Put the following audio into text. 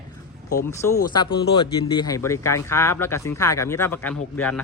ผมสู้ทรัพย์รุ่งโรจน์ยินดีให้บริการครับ แล้วก็สินค้ากับมีรับประกัน 6 เดือนนะ